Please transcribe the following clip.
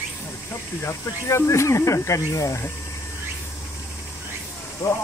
ちょっとやっと気がついた感じだね。うわ。